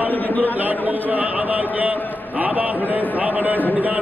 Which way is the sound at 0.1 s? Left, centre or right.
Left.